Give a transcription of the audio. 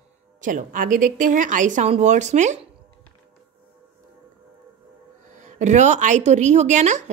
चलो आगे देखते हैं I sound words में। र आई तो री हो गया ना।